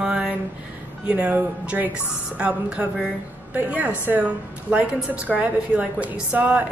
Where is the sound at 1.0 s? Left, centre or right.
Centre.